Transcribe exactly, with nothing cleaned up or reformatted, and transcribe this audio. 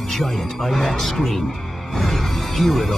Giant IMAX screen. Hear it.